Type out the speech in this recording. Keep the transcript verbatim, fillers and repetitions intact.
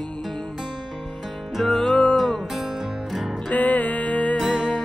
לא.